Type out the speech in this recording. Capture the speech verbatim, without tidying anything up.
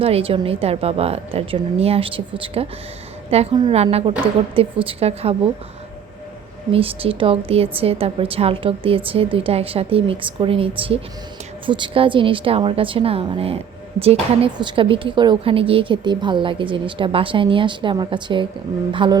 আর এই জন্যই তার বাবা তার জন্য নিয়ে আসছে ফুচকা। তো এখন রান্না করতে করতে ফুচকা খাবো। মিষ্টি টক দিয়েছে, তারপর ঝাল টক দিয়েছে, দুইটা একসাথেই মিক্স করে নিচ্ছি। ফুচকা জিনিসটা আমার কাছে না, মানে যেখানে ফুচকা বিক্রি করে ওখানে গিয়ে খেতেই ভাল লাগে জিনিসটা, বাসায় নিয়ে আসলে আমার কাছে ভালো।